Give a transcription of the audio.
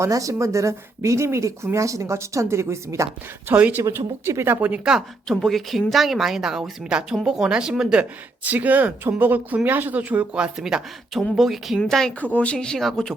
원하신 분들은 미리미리 구매하시는 거 추천드리고 있습니다. 저희 집은 전복집이다 보니까 전복이 굉장히 많이 나가고 있습니다. 전복 원하신 분들 지금 전복을 구매하셔도 좋을 것 같습니다. 전복이 굉장히 크고 싱싱하고 좋고.